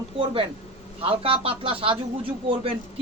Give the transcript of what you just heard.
করবেন, হালকা পাতলা সাজুগুজু করবেন।